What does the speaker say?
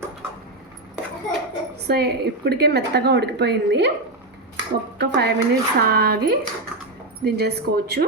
So ఇప్పటికే మెత్తగా ఉడికిపోయింది. ఒక్క 5 మినిట్స్ ఆగి దించేసుకోవచ్చు.